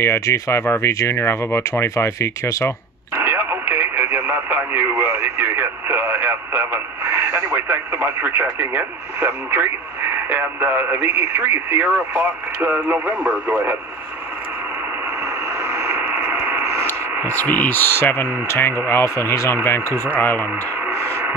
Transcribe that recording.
G5RV Junior off about 25 feet QSL. Yeah, okay. And then that time you hit S7. Anyway, thanks so much for checking in. 7-3. And VE3 Sierra Fox November, go ahead. That's VE7 Tango Alpha, and he's on Vancouver Island.